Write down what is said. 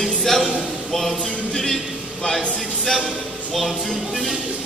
6, 7, 1, 2, 3, 5, 6, 7, 1, 2, 3.